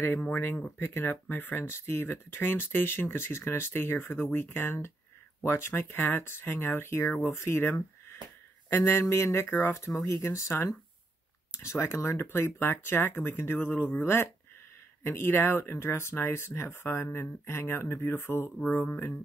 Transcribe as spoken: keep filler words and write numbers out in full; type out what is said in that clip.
Friday morning, we're picking up my friend Steve at the train station because he's gonna stay here for the weekend. Watch my cats, hang out here, we'll feed him. And then me and Nick are off to Mohegan Sun so I can learn to play blackjack and we can do a little roulette and eat out and dress nice and have fun and hang out in a beautiful room and